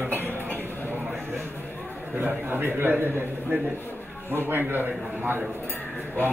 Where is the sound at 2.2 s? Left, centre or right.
Right.